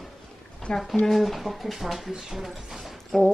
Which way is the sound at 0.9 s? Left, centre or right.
Centre.